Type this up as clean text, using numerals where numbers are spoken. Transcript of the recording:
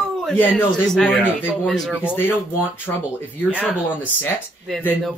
Yeah, no, they warn you. They warn you because they don't want trouble. If you're trouble on the set, then